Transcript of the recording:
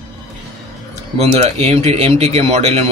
বন্ধুরা, এএমটির এমটিকে মডেলের।